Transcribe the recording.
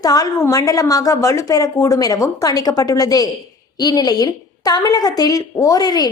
தாழ்வு மண்டலமாக வலுப்பெறக்கூடும் எனவும் கணிக்கப்பட்டுள்ளது. இந்நிலையில் தமிழகத்தில் ஓரிரு